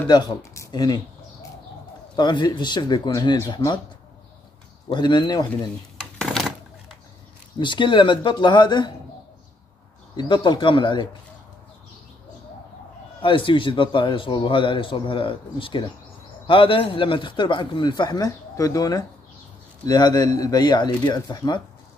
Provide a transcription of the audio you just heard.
داخل هني. طبعا في الشفت بيكون هني الفحمات، واحدة مني واحدة مني. مشكلة لما تبطله هذا يتبطل كامل عليك. هذا السويتش يتبطل عليه صوب وهذا عليه صوب، هذا مشكلة. هذا لما تخترب عنكم الفحمة تودونه لهذا البياع اللي يبيع الفحمات.